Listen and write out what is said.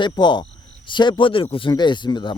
세포들이 구성되어 있습니다.